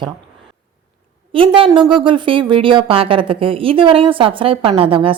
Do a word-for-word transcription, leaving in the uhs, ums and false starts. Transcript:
இந்த நுங்கு குல்ஃபி வீடியோ பார்க்குறதுக்கு இதுவரையும் சப்ஸ்கிரைப் பண்ணாதவங்க.